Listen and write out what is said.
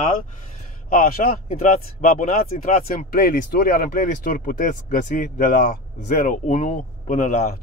Așa, intrați, vă abonați, intrați în playlist-uri, iar în playlist-uri puteți găsi de la 01 până la